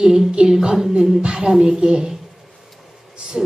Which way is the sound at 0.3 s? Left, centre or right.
Right.